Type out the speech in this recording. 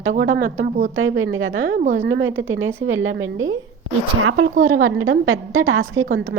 వంట కూడా మొత్తం పూర్తయిపోయింది కదా, భోజనం అయితే తినేసి వెళ్ళామండి. ఈ చేపల కూర వండడం పెద్ద టాస్కే. కొంతమంది.